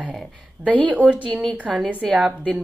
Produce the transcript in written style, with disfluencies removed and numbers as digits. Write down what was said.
है। दही और चीनी खाने से आप दिन